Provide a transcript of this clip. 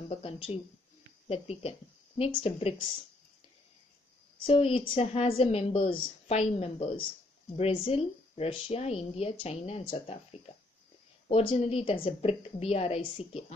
Member country that we can. Next, BRICS. So it has a members, 5 members: Brazil, Russia, India, China and South Africa. Originally it has a BRIC, BRICK.